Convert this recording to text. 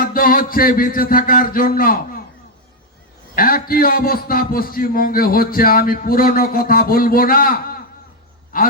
বাধ্য হচ্ছে বেঁচে থাকার জন্য। একই অবস্থা পশ্চিমবঙ্গে হচ্ছে। আমি পুরনো কথা বলবো না।